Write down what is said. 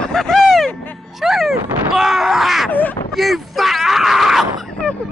Ah, you fat!